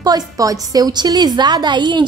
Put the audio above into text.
Pois pode ser utilizada aí em